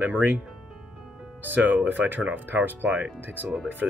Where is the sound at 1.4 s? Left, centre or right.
Right.